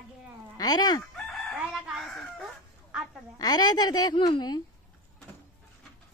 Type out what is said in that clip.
आयरा आयरा इधर देख मम्मी।